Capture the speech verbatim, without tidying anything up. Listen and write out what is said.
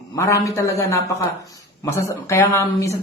Marami talaga, napaka masas- kaya nga minsan.